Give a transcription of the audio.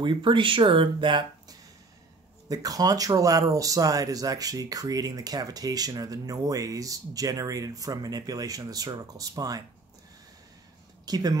We're pretty sure that the contralateral side is actually creating the cavitation or the noise generated from manipulation of the cervical spine. Keep in